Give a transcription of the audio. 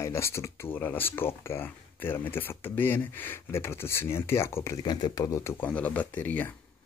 La struttura, la scocca veramente fatta bene, le protezioni antiacqua, praticamente il prodotto quando la batteria